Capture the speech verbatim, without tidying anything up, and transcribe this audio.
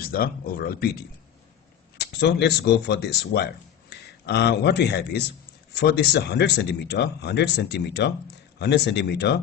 The overall P D. So let's go for this wire. Uh, what we have is, for this one hundred centimeter, hundred centimeter, hundred centimeter.